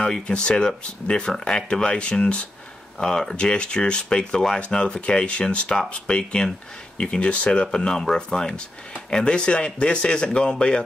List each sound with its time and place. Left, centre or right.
0.0 s speech: left
3.0 s speech: centre; by 7.6 s left
7.6 s speech: centre